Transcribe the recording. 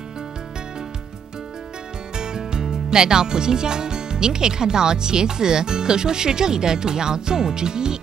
来到埔心乡，您可以看到茄子可说是这里的主要作物之一。